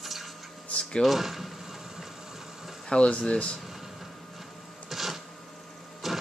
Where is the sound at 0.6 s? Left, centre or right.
Left.